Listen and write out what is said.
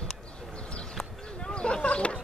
No.